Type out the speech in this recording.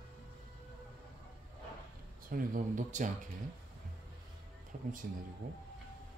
손이 너무 높지 않게 팔꿈치 내리고.